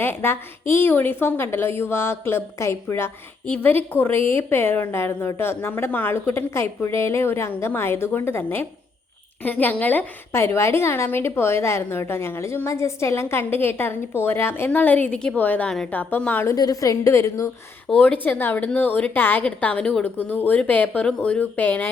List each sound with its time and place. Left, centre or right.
0.0 s a woman's voice: left
3.6 s a woman's voice: left
10.3 s a woman's voice: left
14.7 s a woman's voice: left
16.5 s a woman's voice: left
17.8 s a woman's voice: centre
18.2 s a woman's voice: left
19.5 s a woman's voice: left
20.1 s a woman's voice: left